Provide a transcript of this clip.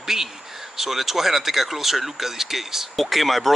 So let's go ahead and take a closer look at this case. Okay, my